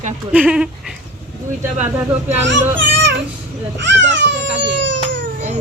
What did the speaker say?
দুইটা বাঁধাকপি আনলো 10 টাকা দিয়ে।